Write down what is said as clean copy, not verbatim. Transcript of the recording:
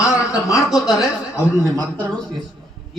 ಮಾರಾಟ ಮಾಡ್ಕೋತಾರೆ, ಅವ್ರನ್ನ ನಿಮ್ಮ ಹತ್ರನೂ ಸೇರಿಸ್ತಾರೆ.